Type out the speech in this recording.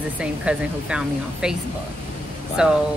The same cousin who found me on Facebook. Wow. So